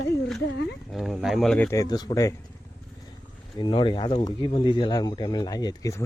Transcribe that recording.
ನಾಯಿ ಮಲಗೈತೆ, ಎದ್ದಿಸ್ಬಿಡೆ. ನೀನು ನೋಡಿ, ಯಾವುದೋ ಹುಡುಗಿ ಬಂದಿದೆಯಲ್ಲ ಅಂದ್ಬಿಟ್ಟು ಆಮೇಲೆ ನಾಯಿ ಎದ್ಕಿದ್ಬಿಟ್ಟು.